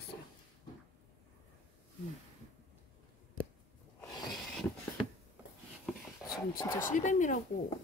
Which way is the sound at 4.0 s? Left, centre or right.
Centre.